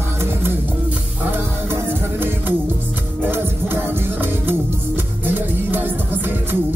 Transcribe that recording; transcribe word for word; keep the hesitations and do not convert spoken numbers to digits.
Alle Albums können die Moves oder sie programmieren die Moves. Die A I weiß doch, was sie tut.